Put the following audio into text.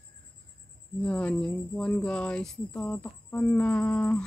Yan, yung buwan guys, natatakpan na.